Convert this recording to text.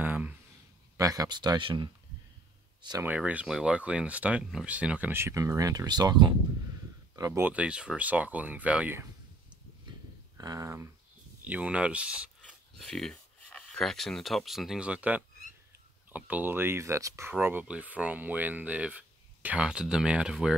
Backup station somewhere reasonably locally in the state. Obviously not going to ship them around to recycle them, but I bought these for recycling value. You will notice a few cracks in the tops and things like that. I believe that's probably from when they've carted them out of wherever.